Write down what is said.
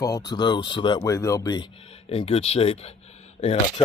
Fall to those so that way they'll be in good shape. And I'll tell